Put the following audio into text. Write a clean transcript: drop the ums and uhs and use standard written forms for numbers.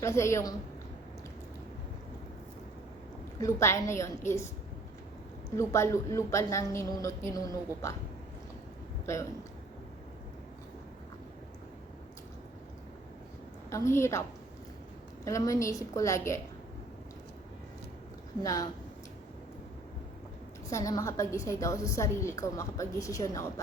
Kasi yung lupa na yon is lupa ng ninunot ninuno ko pa. Ayun. Ang hirap. Alam mo, iniisip ko lagi na sana makapag-decide ako sa sarili ko, makapag-desisyon ako.